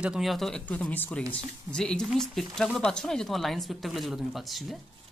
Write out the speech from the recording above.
তুমি হয়তো একটু হয়তো মিস করে গেছি, যে এই যে তুমি স্পেকট্রাগুলো পাচ্ছ না, এই যে তোমার লাইন স্পেকট্রাগুলো যেগুলো তুমি পাচ্ছিলে।